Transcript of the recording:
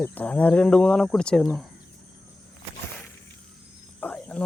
ഇത്ര നേരം 2-3 തവണ കുടിച്ചായിരുന്നു. അതിനൊന്നും.